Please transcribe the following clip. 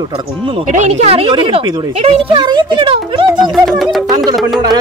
ഒന്ന് നോക്കി. എടോ, എനിക്ക് അറിയത്തില്ലടോ. എടോ, എനിക്ക് അറിയത്തില്ലടോ. എടോ, എന്താ? പെണ്ണോട്.